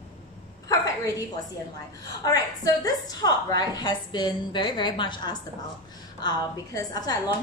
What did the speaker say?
Perfect ready for CNY. All right, so this top, right, has been very, very much asked about because after I launched